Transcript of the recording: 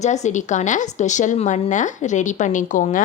ரோஜா செடிக்கான special மண்ணை ready பண்ணிக்கோங்க.